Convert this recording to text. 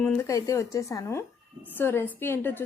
ముందుకైతే వచ్చేసాను. So recipe ఏంటో.